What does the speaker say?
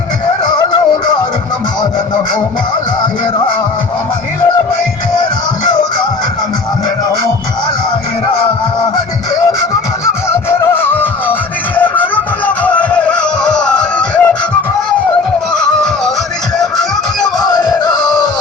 నేరాలు దారుణ మారణ హోమాలాయరా. మహిళలపై నేరాలు దారుణ మారణ హోమాలాయరా. మనిషే మృగముల మారెరా. మనిషే మృగముల మారెరా. మనిషే మృగముల మారెరా. మనిషే మృగముల మారెరా.